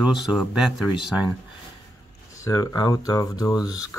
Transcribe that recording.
Also a battery sign. So out of those